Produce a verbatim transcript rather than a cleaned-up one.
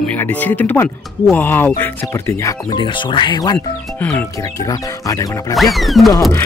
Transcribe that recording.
Yang ada di sini teman-teman. Wow, sepertinya aku mendengar suara hewan. Hmm, kira-kira ada hewan apa lagi ya? Nah,